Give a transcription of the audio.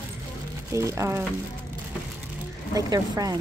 They, like their friends.